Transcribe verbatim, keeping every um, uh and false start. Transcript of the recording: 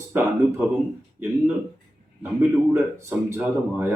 അനുഭവം എന്ന് നമ്മിലൂടെ സംജാതമായ.